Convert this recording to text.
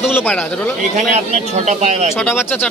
কতগুলো পায়রা আছে? এখানে আপনার 6টা পায়রা, 6টা বাচ্চা।